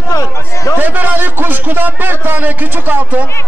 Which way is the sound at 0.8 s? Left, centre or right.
Right.